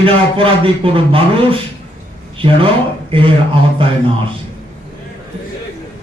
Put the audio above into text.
বিনা অপরাধী কোনো মানুষ যেন এর আওতায় না আসে।